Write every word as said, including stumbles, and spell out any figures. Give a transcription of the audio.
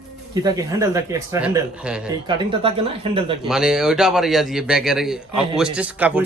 কি থাকে, হ্যান্ডেল থাকে, এক্সট্রা হ্যান্ডেল। হ্যাঁ, হ্যাঁ। এই কাটিংটা থাকে না, হ্যান্ডেল থাকে। মানে ওইটা আবার ইয়া দিয়ে ব্যাগের ওয়েস্টেজ কাপড়।